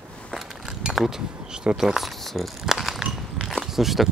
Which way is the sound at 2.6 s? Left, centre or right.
Centre.